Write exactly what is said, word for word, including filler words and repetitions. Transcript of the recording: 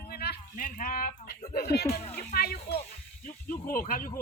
แม่นครับ อยู่ป้าอยู่โคก ยุยุโคกครับยุโค